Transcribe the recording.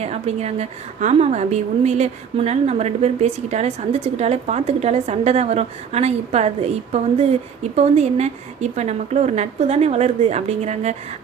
அப்படிங்கிறாங்க. ஆமாம் அபி, உண்மையிலே முன்னால் நம்ம ரெண்டு பேரும் பேசிக்கிட்டாலே சந்திச்சுக்கிட்டாலே பார்த்துக்கிட்டாலே சண்டை தான் வரும். ஆனால் இப்போ வந்து என்ன, இப்போ நமக்குள்ள ஒரு நட்பு தானே வளருது அப்படிங்கிறாங்க.